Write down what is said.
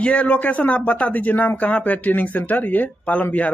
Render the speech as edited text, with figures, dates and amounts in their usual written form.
ये लोकेशन आप बता दीजिए, नाम कहाँ पे है ट्रेनिंग सेंटर, ये पालम विहार।